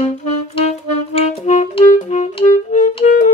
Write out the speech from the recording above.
(no speech)